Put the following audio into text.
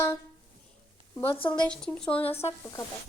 Battle Dash Teams oynasak mı kadar?